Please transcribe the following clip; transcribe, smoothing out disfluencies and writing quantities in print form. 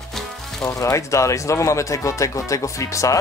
Alright, dalej. Znowu mamy tego Flipsa.